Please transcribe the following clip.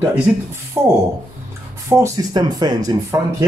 Is it four system fans in front here?